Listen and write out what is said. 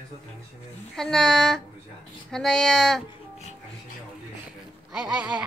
하나, 하나야. 아이, 아이, 아이.